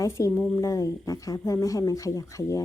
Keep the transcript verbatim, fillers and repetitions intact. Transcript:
สี่มุมเลยนะคะ เพื่อไม่ให้มันขยับเขยื้อน